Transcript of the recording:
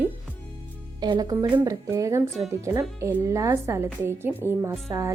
ഇളക്കുമ്പോഴും പ്രത്യേകം ശ്രദ്ധിക്കണം, എല്ലാ സ്ഥലത്തേക്കും ഈ മസാല.